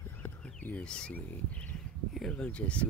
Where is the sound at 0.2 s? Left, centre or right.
Left.